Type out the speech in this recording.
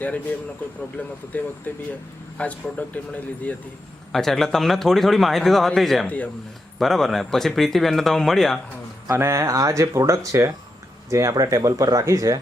ત્યારે બી એમનો કોઈ પ્રોબ્લેમ હતો, તે વખતે બી આ જ પ્રોડક્ટ એમણે લીધી હતી. અચ્છા, એટલે તમને થોડી થોડી માહિતી તો હતી જ એમ. હતી અમને. બરાબર ને? પછી પ્રીતિબેનને તમે મળ્યા અને આ જે પ્રોડક્ટ છે જે આપણે ટેબલ પર રાખી છે.